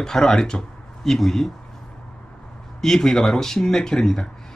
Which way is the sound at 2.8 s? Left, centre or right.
Centre.